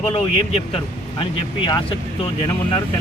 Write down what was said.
సభలో ఏం చెప్తారు అని చెప్పి ఆసక్తితో జనం ఉన్నారు.